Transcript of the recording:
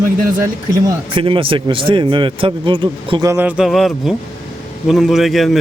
Giden özellik klima. Klima sekmesi değil mi? Evet. Tabi burada Kuga'larda var bu. Bunun buraya gelmesi.